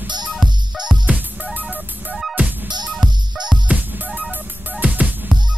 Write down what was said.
(no speech)